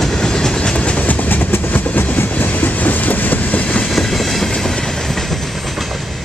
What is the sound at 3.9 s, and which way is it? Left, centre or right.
Train, centre.